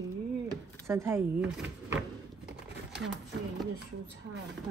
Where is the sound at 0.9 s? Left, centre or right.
Centre.